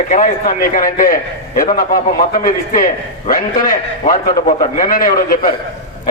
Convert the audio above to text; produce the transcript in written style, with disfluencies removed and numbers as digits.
కిరాయిస్తాను నీకనంటే ఏదన్నా పాపం మొత్తం మీద ఇస్తే వెంటనే వాడితో పోతాడు. నిన్ననే ఎవరో చెప్పారు.